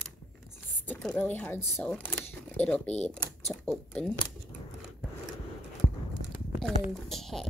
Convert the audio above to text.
Stick it really hard so it'll be able to open. Okay.